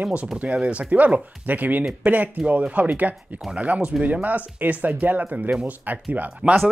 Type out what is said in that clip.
Oportunidad de desactivarlo, ya que viene preactivado de fábrica y cuando hagamos videollamadas, esta ya la tendremos activada. Más